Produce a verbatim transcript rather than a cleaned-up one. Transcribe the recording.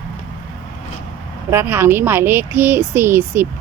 กระถางนี้หมายเลขที่ สี่สิบ